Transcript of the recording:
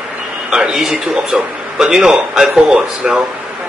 Are easy to absorb. But you know, alcohol smell.